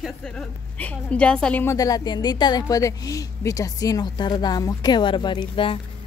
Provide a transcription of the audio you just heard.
Ya salimos de la tiendita después de... Bicha, sí nos tardamos, qué barbaridad.